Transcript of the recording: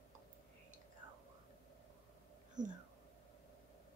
Here you go. Hello.